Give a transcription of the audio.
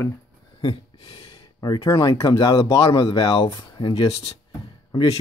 My return line comes out of the bottom of the valve, and I'm just